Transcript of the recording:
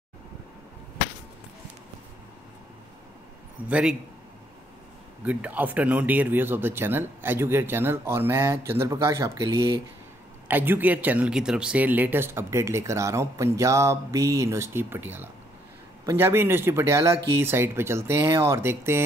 Very good afternoon dear viewers of the channel Educare channel, और मैं चंद्र प्रकाश आपके लिए एजुकेयर चैनल की तरफ से लेटेस्ट अपडेट लेकर आ रहा हूँ। पंजाबी यूनिवर्सिटी पटियाला, पंजाबी यूनिवर्सिटी पटियाला की साइट पे चलते हैं और देखते हैं।